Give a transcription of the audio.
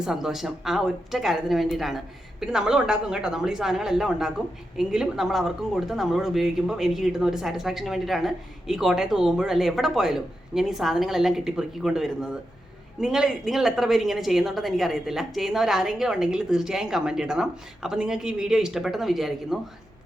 സന്തോഷം ആ ഒറ്റ കാര്യത്തിന് വേണ്ടിയിട്ടാണ്. പിന്നെ നമ്മളും ഉണ്ടാക്കും കേട്ടോ, നമ്മൾ ഈ സാധനങ്ങളെല്ലാം ഉണ്ടാക്കും. എങ്കിലും നമ്മൾ അവർക്കും കൊടുത്ത് നമ്മളോട് ഉപയോഗിക്കുമ്പം എനിക്ക് കിട്ടുന്ന ഒരു സാറ്റിസ്ഫാക്ഷന് വേണ്ടിയിട്ടാണ് ഈ കോട്ടയത്ത് പോകുമ്പോഴും അല്ലെ എവിടെ പോയാലും ഞാൻ ഈ സാധനങ്ങളെല്ലാം കെട്ടിപ്പെറുക്കിക്കൊണ്ട് വരുന്നത്. നിങ്ങൾ എത്ര പേര് ഇങ്ങനെ ചെയ്യുന്നുണ്ടെന്ന് എനിക്കറിയത്തില്ല. ചെയ്യുന്നവരാരെങ്കിലും ഉണ്ടെങ്കിൽ തീർച്ചയായും കമൻറ്റ് ഇടണം. അപ്പം നിങ്ങൾക്ക് ഈ വീഡിയോ ഇഷ്ടപ്പെട്ടെന്ന് വിചാരിക്കുന്നു.